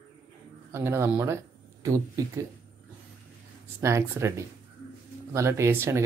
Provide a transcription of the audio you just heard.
അങ്ങനെ നമ്മുടെ ടൂത്ത് പിക്ക് snacks ready. നല്ല ടേസ്റ്റാണ്.